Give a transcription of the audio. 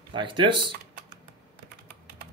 Like this.